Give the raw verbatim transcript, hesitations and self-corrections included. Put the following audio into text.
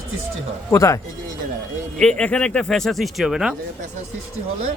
সৃষ্টি হয়। কোথায়? এই যে এই জায়গায়, এই এ- এখানে একটা ফ্যাসা সৃষ্টি হবে না? এই জায়গায় প্রেসার সৃষ্টি হলে।